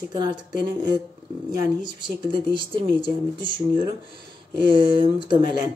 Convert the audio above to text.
Gerçekten artık yani hiçbir şekilde değiştirmeyeceğimi düşünüyorum. Muhtemelen.